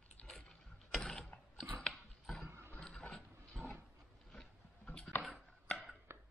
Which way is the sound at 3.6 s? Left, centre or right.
Centre.